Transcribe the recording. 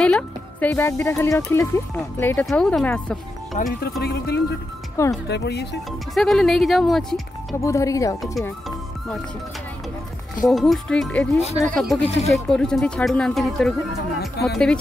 ସେଇ ବ୍ୟାଗ୍ ଦିଟା ଖାଲି ରଖିଲେ ସିଏ, କହିଲେ ଏଇଟା ଥାଉ, ତମେ ଆସ। ତାରି ଭିତରେ ପୁରେଇକି ରଖିଦେଲେନି ସେଠି। କ'ଣ? ଟ୍ରାଇପଡ୍ ଇଏ ସେ। ସେ କହିଲେ ନେଇକି ଯାଅ, ମୁଁ ଅଛି, ସବୁ ଧରିକି ଯାଅ, କିଛି ନାହିଁ, ମୁଁ ଅଛି। ବହୁତ ଷ୍ଟ୍ରିକ୍ଟ ଏଠି, ପୁରା ସବୁ କିଛି ଚେକ୍ କରୁଛନ୍ତି, ଛାଡ଼ୁନାହାନ୍ତି ଭିତରକୁ। ମୋତେ ବି।